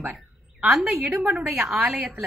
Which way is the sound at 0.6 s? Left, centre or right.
Centre.